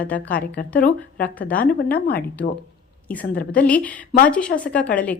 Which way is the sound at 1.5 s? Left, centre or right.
Left.